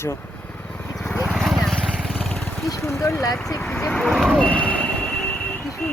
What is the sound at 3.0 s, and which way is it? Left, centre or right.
Speech, left.